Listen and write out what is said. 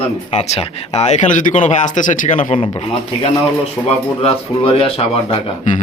আচ্ছা, এখানে যদি কোনো ভাই আসতে চায়, ঠিকানা, ফোন নম্বর? আমার ঠিকানা হলো শোভাপুর রাজ, ফুলবাড়িয়া, সাভার, ঢাকা।